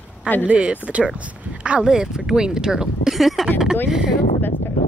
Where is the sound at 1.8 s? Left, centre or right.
Centre.